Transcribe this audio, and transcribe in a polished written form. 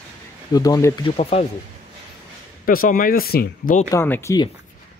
E o dono dele pediu para fazer. Pessoal, mas assim, voltando aqui.